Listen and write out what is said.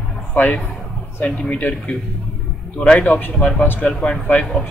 5 centimetre cube. तो right option हमारे पास 12.5 option.